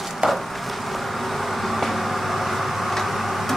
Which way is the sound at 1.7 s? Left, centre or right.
Centre.